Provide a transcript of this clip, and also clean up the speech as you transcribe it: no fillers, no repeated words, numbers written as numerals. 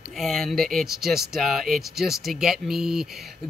And it's just to get me